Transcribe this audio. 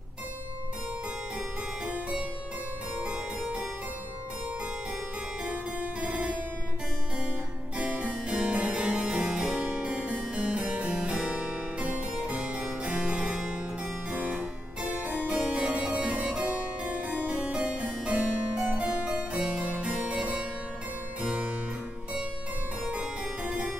(no speech)